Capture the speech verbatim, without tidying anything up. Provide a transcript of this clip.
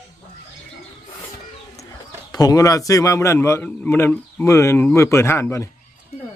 ผมก็ว่าซื้อมามื้อนั้นบ่มื้อนั้นมื้อมื้อเปิดห้านบ่นี่ โดย.